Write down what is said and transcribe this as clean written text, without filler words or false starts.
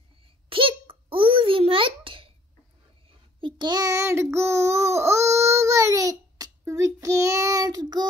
Thick oozy mud. We can't go over it. We can't go.